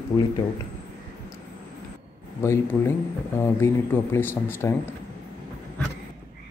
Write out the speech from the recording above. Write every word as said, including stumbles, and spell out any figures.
Pull it out. While pulling, uh, we need to apply some strength.